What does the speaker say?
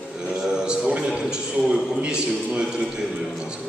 Створення тимчасової комісії одною третиною у нас.